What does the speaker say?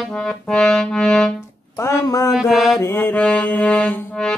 प म ग रे रे।